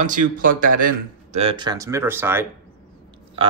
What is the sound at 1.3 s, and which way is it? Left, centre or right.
Speech, centre.